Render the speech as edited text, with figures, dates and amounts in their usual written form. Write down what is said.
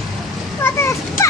我的。